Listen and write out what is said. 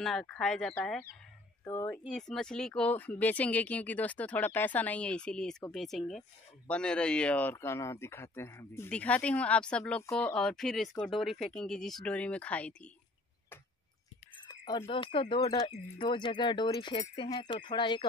खाया जाता है। तो इस मछली को बेचेंगे क्योंकि दोस्तों थोड़ा पैसा नहीं है, इसीलिए इसको बेचेंगे। बने रहिए और खाना दिखाते हैं, दिखाती हूँ आप सब लोग को। और फिर इसको डोरी फेंकेंगे जिस डोरी में खाई थी। और दोस्तों दो जगह डोरी फेंकते हैं तो थोड़ा एक।